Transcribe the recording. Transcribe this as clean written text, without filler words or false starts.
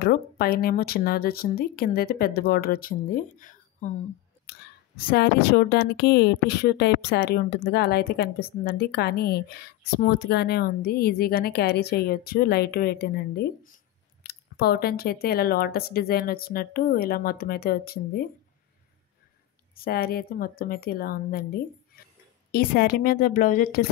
పైన ఏమో చిన్నది వచ్చింది, కింద అయితే పెద్ద బార్డర్ వచ్చింది. శారీ చూడడానికి టిష్యూ టైప్ శారీ ఉంటుందిగా అలా అయితే కనిపిస్తుందండి. కానీ స్మూత్గానే ఉంది, ఈజీగానే క్యారీ చేయొచ్చు, లైట్ వెయిటేనండి. పౌటంచ్ అయితే ఇలా లోటస్ డిజైన్ వచ్చినట్టు ఇలా మొత్తం అయితే వచ్చింది. శారీ అయితే మొత్తం అయితే ఇలా ఉందండి. ఈ శారీ మీద బ్లౌజ్ వచ్చేసి.